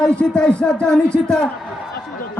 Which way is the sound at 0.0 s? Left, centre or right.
Centre.